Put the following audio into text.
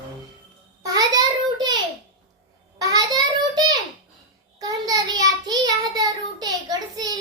ભાદર ઉઠે, ભાદર ઉઠે, કંદરિયાથી હાદર ઉઠે, ગડસી.